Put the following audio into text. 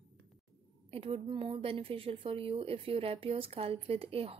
It would be more beneficial for you if you wrap your scalp with a